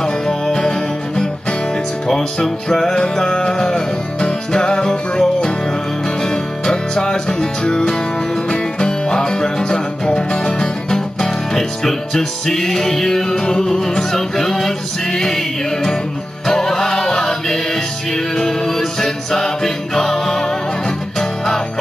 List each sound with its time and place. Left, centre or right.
0.0 s music: centre
3.0 s music: left
6.2 s music: centre